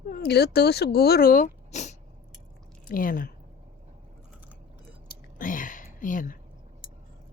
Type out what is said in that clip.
Luto siguro. Ayan. Ayan. Ayan.